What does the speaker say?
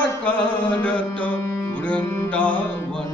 करत Vrindavan.